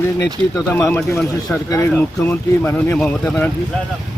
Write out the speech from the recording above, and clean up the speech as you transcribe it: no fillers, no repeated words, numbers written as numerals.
নেত্রী তথা মামাটি মানুষের সরকারের মুখ্যমন্ত্রী মাননীয় মমতা ব্যানার্জি।